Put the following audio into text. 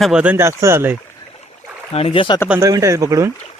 वजन जास्त झालंय आणि जस्ट आता 15 मिनिटं आहेत पकडून.